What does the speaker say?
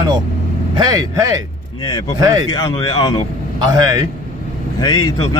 Áno. Hej, hej. Nie, po slovensky áno je áno. A hej. Hej, to znamená.